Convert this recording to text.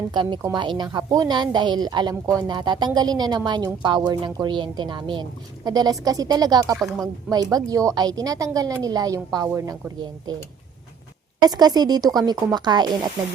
Kami kumain ng hapunan dahil alam ko na tatanggalin na naman yung power ng kuryente namin. Madalas kasi talaga kapag may bagyo ay tinatanggal na nila yung power ng kuryente. Madalas kasi dito kami kumakain at